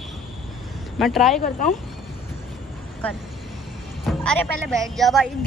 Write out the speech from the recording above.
मैं ट्राई करता हूँ। कर। अरे पहले बैठ जा भाई।